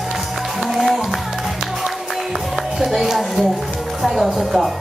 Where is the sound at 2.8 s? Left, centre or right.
Centre.